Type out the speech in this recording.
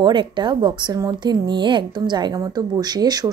পর একটা বক্সের মধ্যে নিয়ে একদম জায়গা মতো বসিয়ে।